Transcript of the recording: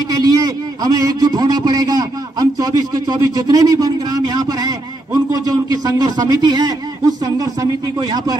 के लिए हमें एकजुट होना पड़ेगा। हम 24 के 24 जितने भी वन ग्राम यहाँ पर हैं, उनको जो उनकी संघर्ष समिति है, उस संघर्ष समिति को यहाँ पर।